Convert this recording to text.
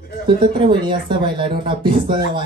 ¿Tú te atreverías a bailar una pista de baile?